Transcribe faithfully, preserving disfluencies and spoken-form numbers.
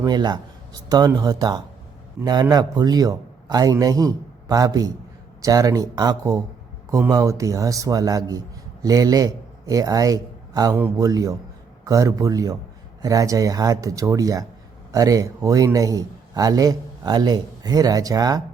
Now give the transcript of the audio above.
જામેલા સ્તન હતા. ના ના ભૂલ્યો, આઈ નહીં, ભાભી. ચારણી આંખો ઘુમાવતી હસવા લાગી. લે લે એ આય આ હું બોલ્યો, ઘર ભૂલ્યો. રાજાએ હાથ જોડ્યા. અરે હોય નહીં, આલે આલે. હે રાજા!